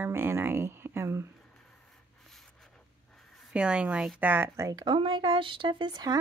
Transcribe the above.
And I am feeling like that, like, oh my gosh, stuff is happening.